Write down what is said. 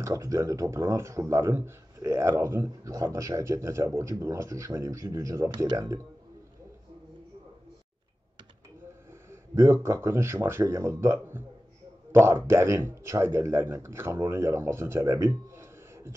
Qat üzərində toplanan süxurların ərazinin yuxarıdan aşağı hərəkətinə səbəb olur ki, buna sürüşmə demişdik, düzgün cavab C bəndi. Böyük Qafqazın şimal-şərq yamacında dar, dərin çay dərələrinin kanalların yaranmasının səbəbi.